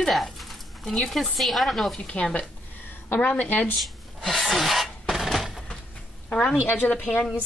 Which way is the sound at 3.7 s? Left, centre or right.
Centre.